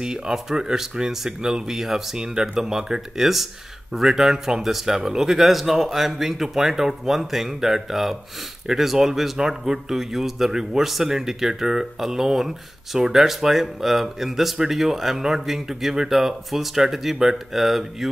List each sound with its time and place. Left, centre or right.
0.0 s a man's voice: centre
2.2 s a man's voice: centre